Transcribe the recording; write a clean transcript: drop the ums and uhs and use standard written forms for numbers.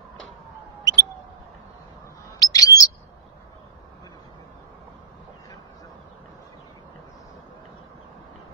(no speech)